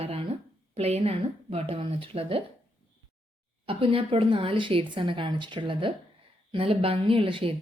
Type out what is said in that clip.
കളറാണ്, പ്ലെയിൻ ആണ് ബോട്ടം വന്നിട്ടുള്ളത്. അപ്പോൾ ഞാൻ ഇപ്പോൾ ഇവിടെ 4 ഷെയ്ഡ്സാണ് കാണിച്ചിട്ടുള്ളത്. നല്ല ഭംഗിയുള്ള ഷെയ്ഡ്സ്.